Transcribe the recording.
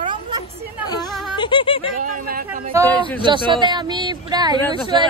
যশতে আমি পুৰা আহি গৈছো।